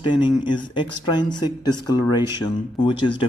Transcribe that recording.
Staining is extrinsic discoloration, which is